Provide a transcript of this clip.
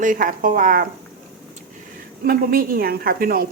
เลยค่ะ เพราะว่า มันบ่มีอีหยังค่ะพี่น้อง